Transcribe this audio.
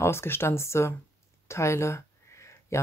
Ausgestanzte Teile. Ja.